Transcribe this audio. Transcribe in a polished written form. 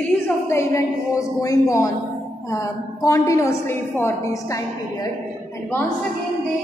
Series of the event was going on continuously for this time period, and once again they